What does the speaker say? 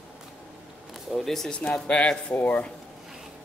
So this is not bad for.